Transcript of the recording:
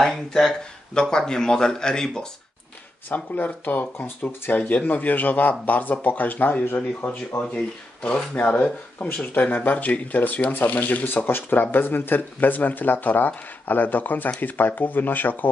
Dynatec, dokładnie model Erebos. Sam cooler to konstrukcja jednowieżowa, bardzo pokaźna, jeżeli chodzi o jej rozmiary. To myślę, że tutaj najbardziej interesująca będzie wysokość, która bez wentylatora, ale do końca heatpipe'u wynosi około